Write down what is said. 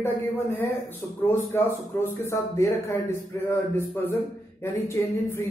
Data given है sucrose का, sucrose के साथ दे रखा है डिस्पर्जन यानी change in free.